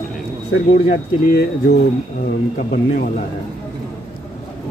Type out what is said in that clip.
Sir, गोड़ जात के लिए जो उनका बनने वाला है।